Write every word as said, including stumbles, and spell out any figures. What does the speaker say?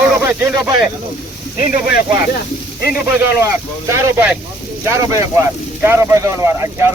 रुपये, तीन रुपये, तीन रुपये एक वार, तीन रुपये दोन वार, चार रुपये, चार रुपये एक वार, चार रुपये दोन वार आणि चार.